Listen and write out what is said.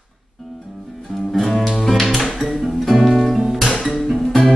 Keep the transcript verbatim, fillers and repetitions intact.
(no speech)